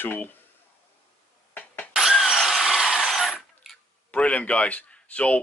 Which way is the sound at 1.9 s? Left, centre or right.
Centre.